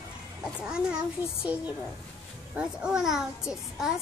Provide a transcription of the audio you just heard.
But on how to but on how.